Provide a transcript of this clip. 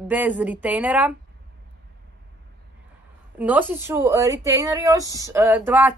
Bez retainera. Nosit ću retainer još 2